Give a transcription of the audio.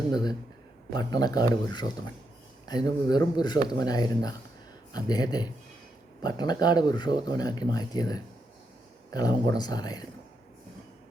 പട്ടണക്കാട് പുരുഷോത്തമൻ. അതിനുമുമ്പ് വെറും പുരുഷോത്തമനായിരുന്ന അദ്ദേഹത്തെ പട്ടണക്കാട് പുരുഷോത്തമനാക്കി മാറ്റിയത് കളവംകോടം സാറായിരുന്നു.